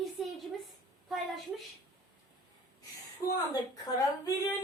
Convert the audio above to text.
Bir seyircimiz paylaşmış. Şu anda karar.